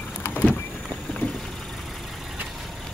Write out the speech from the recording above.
(no speech)